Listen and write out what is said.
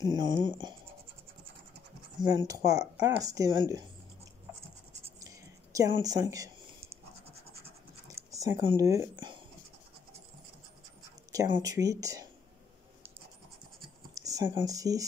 Non. 23. Ah, c'était 22. 45. 52. 48. 56.